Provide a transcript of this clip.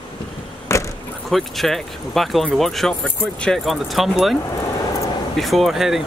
A quick check, we're back along the workshop, a quick check on the tumbling before heading